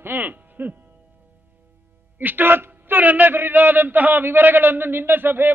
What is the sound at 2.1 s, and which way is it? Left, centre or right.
A man's voice, right.